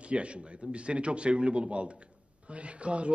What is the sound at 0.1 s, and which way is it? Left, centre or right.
A man's voice, right.